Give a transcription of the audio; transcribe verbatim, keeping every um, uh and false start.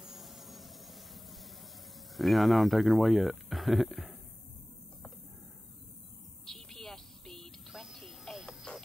Yeah, I know I'm taking her way up. G P S speed twenty-eight.